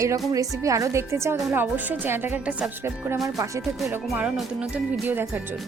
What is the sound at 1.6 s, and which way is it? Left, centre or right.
Speech, right.